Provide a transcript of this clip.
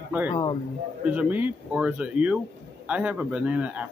Okay. Is it me or is it you? I have a banana.